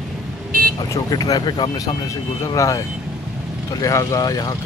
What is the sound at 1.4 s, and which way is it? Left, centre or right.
Speech, left.